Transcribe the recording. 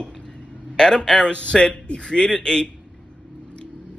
Adam Aron said he created a